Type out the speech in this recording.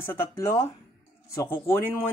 Sa tatlo. So, kukunin mo.